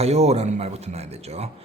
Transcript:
라는 말부터 나와야 되죠.